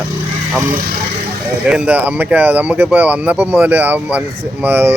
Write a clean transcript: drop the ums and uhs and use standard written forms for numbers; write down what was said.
എന്താ അമ്മയ്ക്ക് നമുക്കിപ്പോൾ വന്നപ്പം മുതൽ ആ മനസ്സ്.